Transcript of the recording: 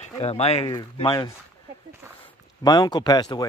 My uncle passed away.